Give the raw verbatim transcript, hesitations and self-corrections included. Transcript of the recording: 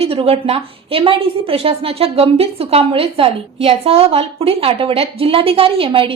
दुर्घटना एमआयडीसी प्रशासनाच्या गंभीर चुकामुळेच झाली. याचा अहवाल पुढील आठवड्यात जिल्हाधिकारी एमआयडीसी.